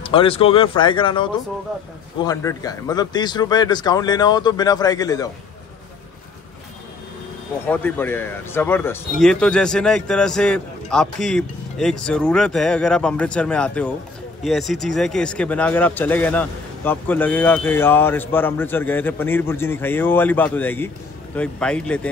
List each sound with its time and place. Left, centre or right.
0.0 s speech: left
2.2 s speech: centre
7.6 s speech: centre